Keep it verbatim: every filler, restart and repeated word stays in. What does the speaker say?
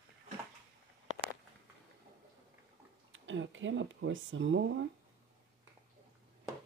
Okay, I'm gonna pour some more.